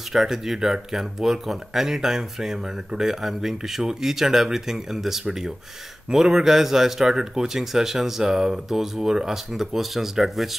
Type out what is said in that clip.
Strategy that can work on any time frame, and today I'm going to show each and everything in this video. Moreover guys, I started coaching sessions. Those who were asking the questions that which